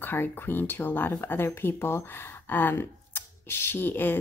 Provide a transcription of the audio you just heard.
Card Queen to a lot of other people. She is.